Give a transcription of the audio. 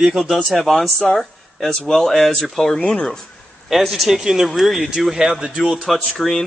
Vehicle does have OnStar as well as your power moonroof. As you take in the rear, you do have the dual touchscreen.